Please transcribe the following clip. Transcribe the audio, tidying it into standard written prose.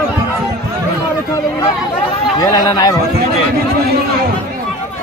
ये लेना नहीं बहुत।